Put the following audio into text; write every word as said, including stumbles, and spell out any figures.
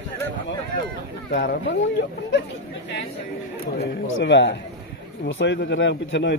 Tara bang yo. Seba. Musai tu kerang pichanoi.